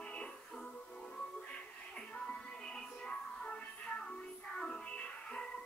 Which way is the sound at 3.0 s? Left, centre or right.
Centre.